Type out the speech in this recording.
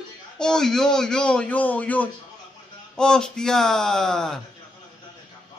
¡Uy, uy, uy, uy, uy! ¡Hostia!